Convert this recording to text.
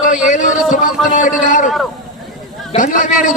ఏలూరు సుమంత్ నాయుడు గారు గండ్లవీడు.